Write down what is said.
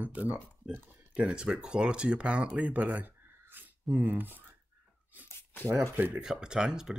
They're not, again, it's about quality apparently, but so I have played it a couple of times, but